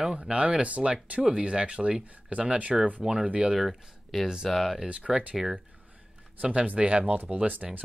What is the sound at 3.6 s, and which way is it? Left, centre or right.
Speech, centre.